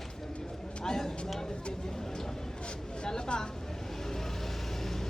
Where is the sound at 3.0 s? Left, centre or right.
Left.